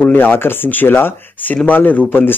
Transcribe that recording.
ఆకర్షించేలా సినిమాల్ని రూపొందిస్తున్నారు.